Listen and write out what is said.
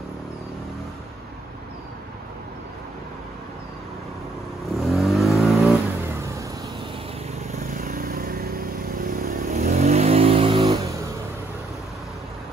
(no speech)